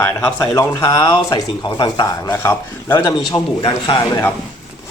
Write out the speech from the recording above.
นะครับ ใส่รองเท้าใส่สิ่งของต่างๆนะครับ แล้วก็จะมีช่องบุด้านข้างด้วยครับ